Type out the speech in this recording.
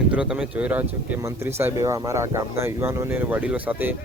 મિત્રો, તમે જોઈ રહ્યા છો કે મંત્રી સાહેબ એવા અમારા ગામના યુવાનોને વડીલો સાથે.